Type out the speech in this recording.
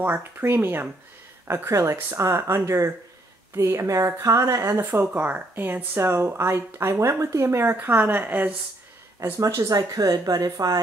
Marked premium acrylics under the Americana and the FolkArt. And so I went with the Americana as much as I could, but if I